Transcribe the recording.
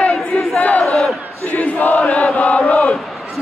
She's one of our own.